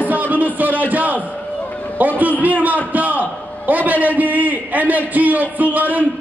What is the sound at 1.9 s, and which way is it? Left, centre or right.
A man's voice, right.